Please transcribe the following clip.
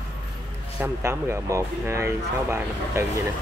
68G1 26354 vậy nè.